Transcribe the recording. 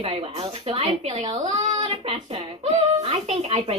Very well, so I'm feeling a lot of pressure. I think I bring